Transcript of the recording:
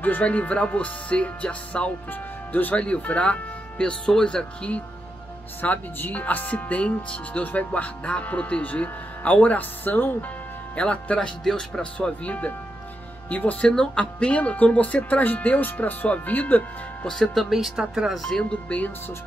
Deus vai livrar você de assaltos. Deus vai livrar pessoas aqui, sabe, de acidentes. Deus vai guardar, proteger. A oração, ela traz Deus para a sua vida. E você não apenas, quando você traz Deus para a sua vida, você também está trazendo bênçãos.